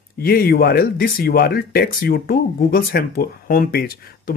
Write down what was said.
ये URL, this URL takes you to Google's home page. तो